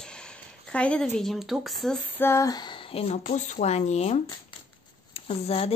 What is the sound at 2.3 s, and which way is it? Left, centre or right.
Speech, left.